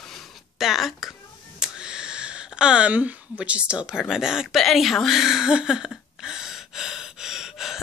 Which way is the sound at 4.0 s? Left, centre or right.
Centre.